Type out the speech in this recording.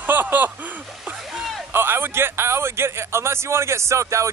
Oh, I would get, unless you want to get soaked, I would.